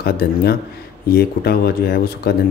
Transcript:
धनिया, ये कुटा हुआ जो है वो सूखा धनिया।